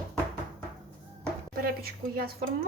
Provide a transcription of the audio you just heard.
Перепічку я сформувала.